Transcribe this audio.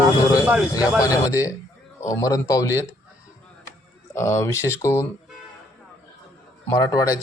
ढोरं या पाण्यामध्ये मरण पावली आहेत. विशेष करून मराठवाड्याच्या.